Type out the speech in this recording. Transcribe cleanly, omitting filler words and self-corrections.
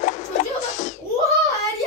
Çocuğa bak. Oha, her